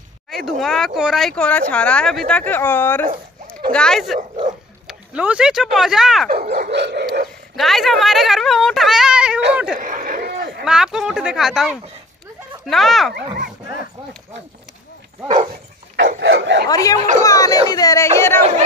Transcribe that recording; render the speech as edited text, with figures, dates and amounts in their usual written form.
भाई धुआं कोरा ही कोरा छा रहा है अभी तक। और गाइस लूसी चुप हो जा। गाइस हमारे घर में ऊँट आया है, ऊँट। मैं आपको ऊँट दिखाता हूँ ना। और ये ऊँट को आने नहीं दे रहे, ये रहा ऊँट।